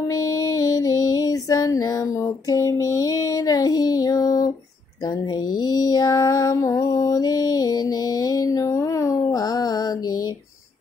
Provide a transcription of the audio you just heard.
मेरे सन्मुख में रहियो, कन्हैया मोरे नैनो आगे।